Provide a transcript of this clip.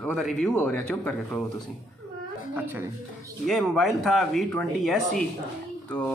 वो रिव्यू हो रहा, चुप करके खड़ो तुसी। अच्छा जी, ये मोबाइल था V20 SE। तो।